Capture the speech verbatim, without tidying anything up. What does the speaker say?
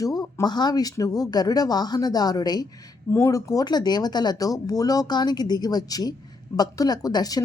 మహావిష్ణువు గరుడ వాహనధారుడై మూడు కోట్ల దేవతలతో భూలోకానికి దిగివచ్చి భక్తులకు దర్శనం.